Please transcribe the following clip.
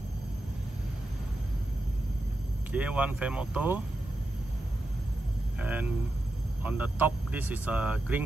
Okay, one Femoto, and on the top this is a green